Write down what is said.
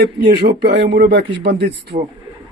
Jebniesz, chopie, a jŏ mu robiã jakeś bandyctwo.